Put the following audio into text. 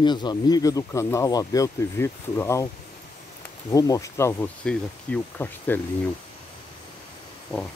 Minhas amigas do canal Abel TV Cultural, vou mostrar a vocês aqui o castelinho. Ó.